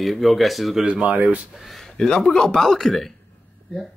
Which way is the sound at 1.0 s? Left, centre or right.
Right.